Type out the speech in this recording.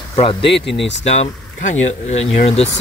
Pra deti në Islam ka një rëndësi.